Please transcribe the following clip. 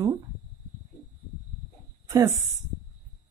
Face.